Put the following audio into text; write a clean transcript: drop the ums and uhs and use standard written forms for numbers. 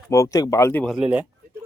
बहुतेक बालदी भरलेली आहे.